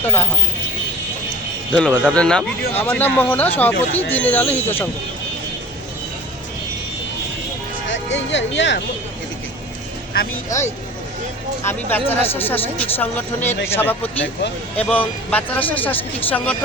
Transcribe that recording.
না হয়। ধন্যবাদ। আপনার নাম? আমার নাম মোহনা, সভাপতি, দিনের আলো হিজড়া সংঘ। আমি বাচ্চারা সাংস্কৃতিক সংগঠনের সভাপতি এবং বাচ্চারা সাংস্কৃতিক সংগঠন।